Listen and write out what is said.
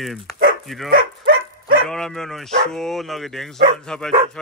일어나면은 시원하게 냉수 한 사발.